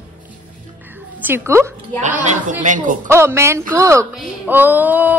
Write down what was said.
Chiku? Man cook, man cook. Oh, man cook. Oh.